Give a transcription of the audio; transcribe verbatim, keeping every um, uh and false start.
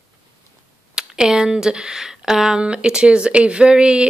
And um, it is a very